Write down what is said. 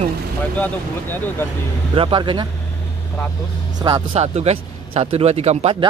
Kalau itu atau bulatnya itu ganti. Berapa harganya? 100. 101 guys. 1 2 3 4 dah.